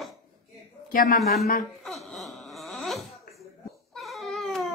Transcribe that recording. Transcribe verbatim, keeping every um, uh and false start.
Chiama mamma.